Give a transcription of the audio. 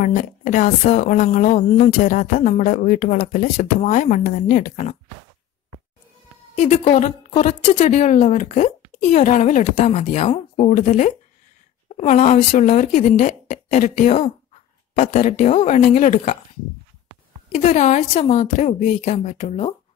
മണ്ണ്, രാസവളങ്ങളോ ഒന്നും ചേരാത്ത നമ്മുടെ വീട്ടുവളപ്പിലെ ശുദ്ധമായ മണ്ണ് തന്നെ എടുക്കണം. ഇത് കുറച്ച് ചെടികളുള്ളവർക്ക് ഈ ഒരളവിൽ എടുത്താൽ മതിയാവും. കൂടുതൽ വളം ആവശ്യമുള്ളവർക്ക് ഇതിന്റെ ഇരട്ടിയോ പത്തിരട്ടിയോ വേണമെങ്കിൽ എടുക്കാം. ഇതൊരാഴ്ച മാത്രമേ ഉപയോഗിക്കാൻ പറ്റുള്ളൂ.